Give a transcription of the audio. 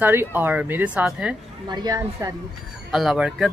अंसारी और मेरे साथ हैं मारिया अंसारी। अल्लाह बरकत।